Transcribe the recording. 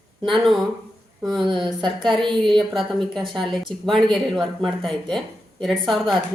ನಾನು ಸರ್ಕಾರಿ ಹಿರಿಯ ಪ್ರಾಥಮಿಕ ಶಾಲೆ ಚಿಕ್ಕಬಾಣಗೆರೆಯಲ್ಲಿ ವರ್ಕ್ ಮಾಡ್ತಾ ಇದ್ದೆ. 2014.